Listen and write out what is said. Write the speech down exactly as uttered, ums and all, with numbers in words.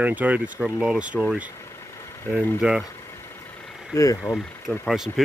Guaranteed it's got a lot of stories. And uh, yeah, I'm going to post some pictures.